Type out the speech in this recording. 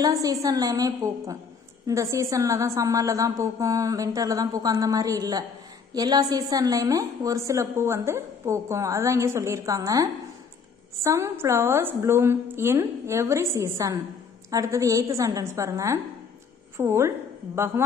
எல்லா சீசன்லையுமே பூக்கும். இந்த சீசனில் தான், சம்மரில் தான் பூக்கும், வின்டரில் தான் பூக்கும், அந்த மாதிரி இல்லை. எல்லா சீசன்லையுமே ஒரு சில பூ வந்து பூக்கும். அதுதான் இங்கே சொல்லியிருக்காங்க. Some flowers bloom in every season. அடுத்தது எயித்து சென்டென்ஸ் பாருங்க. ஃபூல் பகவான்.